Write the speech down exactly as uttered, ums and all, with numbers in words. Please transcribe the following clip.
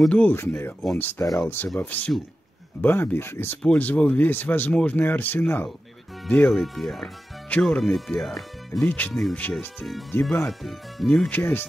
Должное, он старался вовсю. Бабиш использовал весь возможный арсенал. Белый пиар, черный пиар, личное участие, дебаты, неучастие.